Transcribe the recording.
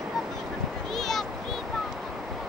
Y aquí va.